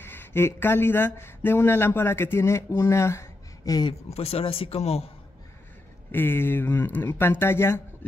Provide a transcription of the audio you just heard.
Cálida de una lámpara que tiene una, pues ahora sí como pantalla.